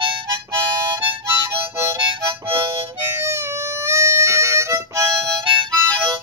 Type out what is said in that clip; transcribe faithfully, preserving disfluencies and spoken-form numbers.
(no speech)